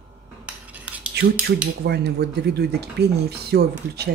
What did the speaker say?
Чуть-чуть буквально вот доведу до кипения и все, выключаю.